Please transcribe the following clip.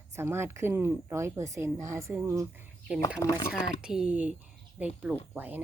สามารถขึ้น100%นะคะ ซึ่งเป็นธรรมชาติที่ได้ปลูกไว้